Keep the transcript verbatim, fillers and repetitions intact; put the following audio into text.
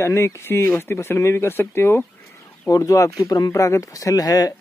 अन्य किसी औषधि फसल में भी कर सकते हो। और जो आपकी परंपरागत फसल है।